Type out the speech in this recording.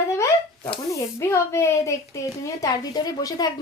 দেবে, তখন হেভি হবে দেখতে। তুমিও তার ভিতরে বসে থাকবে।